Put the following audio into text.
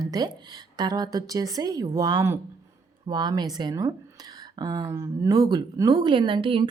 అంతే. తర్వాత వచ్చేసి వాము వేసాను. నూగులు ఏంటంటే ఇంట్లో.